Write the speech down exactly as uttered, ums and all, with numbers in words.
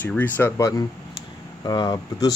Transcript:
Reset button. Uh, but this